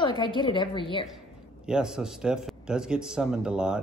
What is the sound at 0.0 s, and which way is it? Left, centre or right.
Speech, centre.